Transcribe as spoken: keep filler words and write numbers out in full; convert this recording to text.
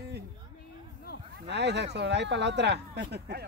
Nice, Axel, ahí para la otra.